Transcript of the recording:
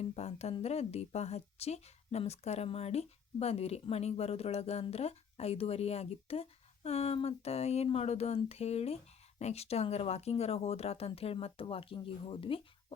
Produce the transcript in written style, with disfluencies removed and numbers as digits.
ಏನಪ್ಪ ಅಂತಂದ್ರೆ ದೀಪ ಹಚ್ಚಿ ನಮಸ್ಕಾರ ಮಾಡಿ ಬಂದ್ವಿ ರೀ. ಮನೆಗೆ ಬರೋದ್ರೊಳಗೆ ಅಂದ್ರೆ 5:30 ಆಗಿತ್ತು. ಮತ್ತು ಏನು ಮಾಡೋದು ಅಂಥೇಳಿ ನೆಕ್ಸ್ಟ್ ಹಂಗಾರೆ ವಾಕಿಂಗರ ಹೋದ್ರಾತು ಅಂಥೇಳಿ ಮತ್ತೆ ವಾಕಿಂಗಿಗೆ ಹೋದ್ವಿ.